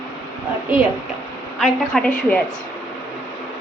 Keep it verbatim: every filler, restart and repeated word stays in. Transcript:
আর এই একটা, আরেকটা খাটে শুয়ে আছে।